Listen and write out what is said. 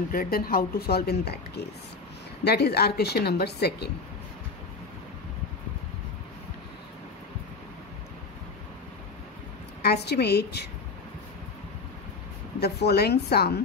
Then how to solve in that case? That is our question number second. Estimate the following sum.